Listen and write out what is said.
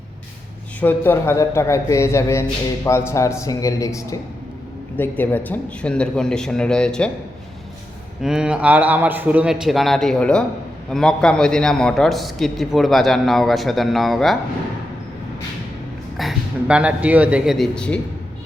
70,000 টাকায় পেয়ে যাবেন এই পালসার সিঙ্গেল ডিস্কটি। দেখতে পাচ্ছেন সুন্দর কন্ডিশনে রয়েছে। আর আমার শোরুমের ঠিকানাটি হলো মক্কা মদিনা মোটরস, কীর্তিপুর বাজার, নওগাঁ সদর, নওগাঁ। ব্যানারটিও দেখে দিচ্ছি।